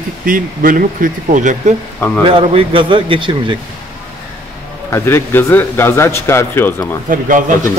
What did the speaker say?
Kritik değil bölümü kritik olacaktı. Anladım. Ve arabayı gaza geçirmeyecekti. Ha, direkt gazı gazdan çıkartıyor o zaman. Tabii gazdan Bakım.